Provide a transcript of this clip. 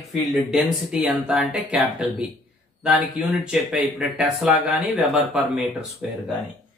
Field density ఎంత అంటే capital B. దానికి యూనిట్ చెప్పే ఇప్పుడు టెస్లా కానీ weber per metre square కానీ.